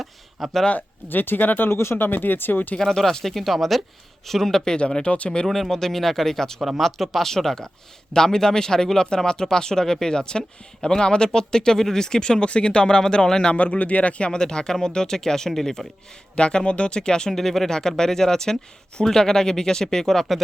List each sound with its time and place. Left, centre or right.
0.0 s a sound: centre
0.8 s speech: left
2.8 s speech: centre
5.0 s speech: left
5.5 s speech: centre
6.7 s speech: centre; by 13.5 s left
13.6 s speech: left
14.3 s speech: left
16.3 s speech: left
17.3 s speech: centre
17.7 s speech: centre